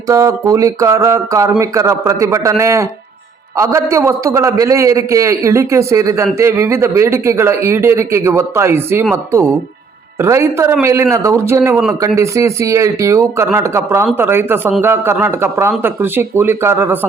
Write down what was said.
ಕೂಲಿಕಾರ ಕಾರ್ಮಿಕರ ಪ್ರತಿಭಟನೆ. ಅಗತ್ಯ ವಸ್ತುಗಳ ಬೆಲೆ ಏರಿಕೆಯ ಇಳಿಕೆ ಸೇರಿದಂತೆ ವಿವಿಧ ಬೇಡಿಕೆಗಳ ಈಡೇರಿಕೆಗೆ ಒತ್ತಾಯಿಸಿ ಮತ್ತು ರೈತರ ಮೇಲಿನ ದೌರ್ಜನ್ಯವನ್ನು ಖಂಡಿಸಿ ಸಿಐಟಿಯು, ಕರ್ನಾಟಕ ಪ್ರಾಂತ ರೈತ ಸಂಘ, ಕರ್ನಾಟಕ ಪ್ರಾಂತ ಕೃಷಿ ಕೂಲಿಕಾರರ ಸಂಘ.